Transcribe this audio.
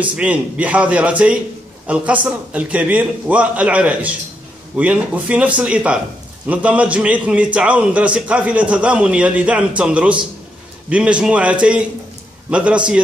70 بحاضرتي القصر الكبير والعرائش. وفي نفس الإطار نظمت جمعية تنمية التعاون المدرسي قافلة تضامنية لدعم التمدرس بمجموعتي مدرسية.